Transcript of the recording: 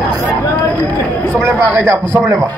Soble baa nga jàpp soble ba.